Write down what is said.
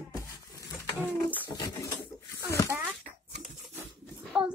And on the back, all